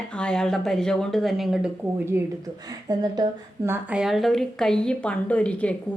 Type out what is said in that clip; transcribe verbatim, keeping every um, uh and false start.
അയാളുടെ പരിച കൊണ്ട് തന്നെ ഇങ്ങോട്ട് കോരിയെടുത്തു. എന്നിട്ട് അയാളുടെ ഒരു കൈ പണ്ടൊരിക്കൽ.